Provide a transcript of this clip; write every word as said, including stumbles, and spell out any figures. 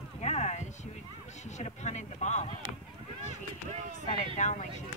Yeah, she she should have punted the ball. She set it down like she was.